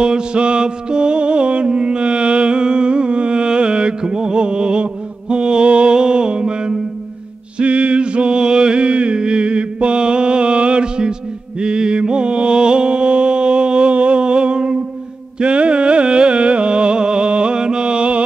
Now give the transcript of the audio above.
Ως αυτόν εκμομέν, σοι ζωή υπάρχεις ημών και.